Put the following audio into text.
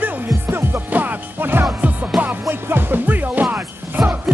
Millions still deprived on how to survive. Wake up and realize some